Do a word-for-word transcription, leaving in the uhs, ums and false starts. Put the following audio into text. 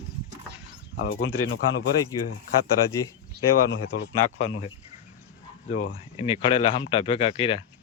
હવે ગુંદરીનું ખાનું ભરાઈ ગયું છે. ખાતર હજી લેવાનું છે, થોડુંક નાખવાનું છે. જો એની ખડેલા હમટા ભેગા કર્યા.